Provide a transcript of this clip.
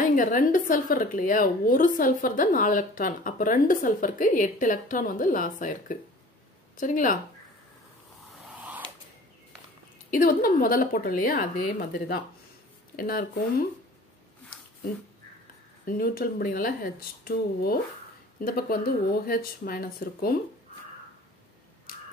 இங்க 2 சல்ஃபர் இருக்கு இல்லையா, ஒரு சல்ஃபர் தான் 4 எலக்ட்ரான். அப்போ 2 சல்ஃபருக்கு 8 எலக்ட்ரான் வந்து லாஸ் ஆயிருக்கு. சரிங்களா? இது வந்து நம்ம முதல்ல போட்டோம் இல்லையா, அதே மாதிரி தான். என்ன இருக்கும், நியூட்ரல் முடிங்கனால H2O, இந்த பக்கம் வந்து OH- இருக்கும்.